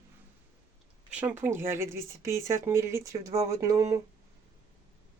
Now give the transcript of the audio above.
Шампунь гелі 250 мл 2 в одному.